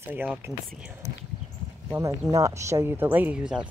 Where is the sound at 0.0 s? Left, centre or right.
Right.